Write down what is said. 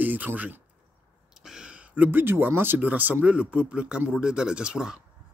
Et étrangers. Le but du WAMA, c'est de rassembler le peuple camerounais dans la diaspora.